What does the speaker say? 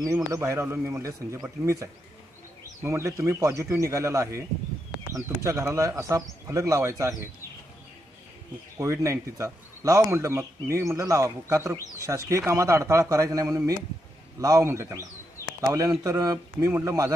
मी म्हटलं बाहेर आलो, मी म्हटले संजय पाटील मीच आहे. मग म्हटले तुम्ही पॉझिटिव्ह निघालेला आहे आणि तुमच्या घराला असा फलक लावायचा आहे कोविड-19चा, लावा म्हटलं. मग मी म्हटलं लावा, का तर शासकीय कामात अडथळा करायचा नाही म्हणून मी लावा म्हटलं त्यांना. लावल्यानंतर मी म्हटलं माझा.